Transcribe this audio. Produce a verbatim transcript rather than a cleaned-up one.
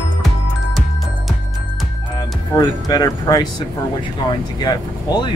Um, for the better price and for what you're going to get for quality.